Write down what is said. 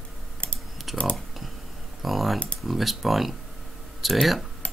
Draw a line from this point to here.